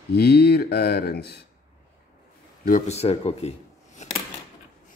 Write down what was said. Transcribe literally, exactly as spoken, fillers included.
Hier ergens loop 'n sirkeltjie.